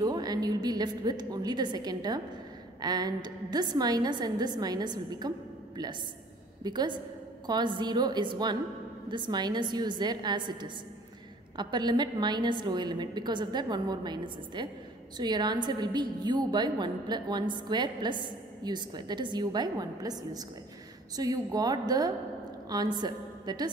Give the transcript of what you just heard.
And you will be left with only the second term, and this minus and this minus will become plus, because cos 0 is 1, this minus u is there as it is. Upper limit minus lower limit, because of that one more minus is there. So your answer will be u by 1 plus 1 square plus u square, that is u by 1 plus u square. So you got the answer, that is.